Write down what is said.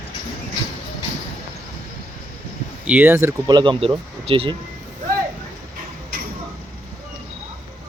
ఏదైనా సరే కుప్పలకు అమ్ముతారు వచ్చేసి.